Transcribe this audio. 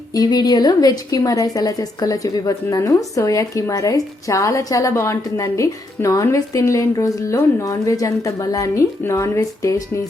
ఈ వీడియోలో veg keema rice ఎలా చేసుకోవాలో చూపిపోతున్నాను. సోయా కీమా రైస్ చాలా చాలా బాగుంటుందండి. నాన్ వెజ్ తినలేని రోజుల్లో నాన్ వెజ్ అంత బలాన్ని, నాన్ వెజ్ టేస్ట్ని.